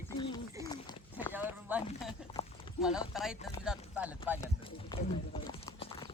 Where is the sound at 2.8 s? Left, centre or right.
Centre.